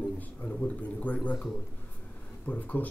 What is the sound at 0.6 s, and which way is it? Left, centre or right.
A man's voice, left.